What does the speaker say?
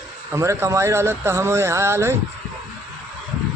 हमारे कमाई रहल तो हम यहाँ आयल है।